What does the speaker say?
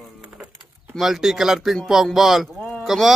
Multi color ping pong ball. Come on.